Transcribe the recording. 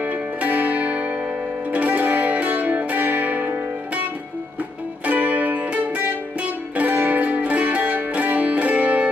(no speech)